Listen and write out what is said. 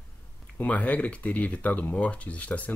Uma regra que teria evitado mortes está sendo